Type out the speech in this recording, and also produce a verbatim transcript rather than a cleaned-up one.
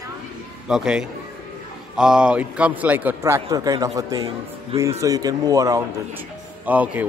Okay. Uh, it comes like a tractor kind of a thing, wheel, so you can move around it. Okay.